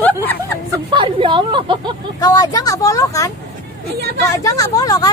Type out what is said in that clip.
Sumpah demi Allah. Kau aja nggak follow kan? Iya, kau aja nggak follow kan?